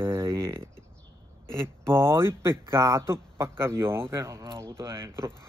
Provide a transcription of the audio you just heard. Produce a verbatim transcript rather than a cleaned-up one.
E poi peccato Paccavion che non ho avuto dentro.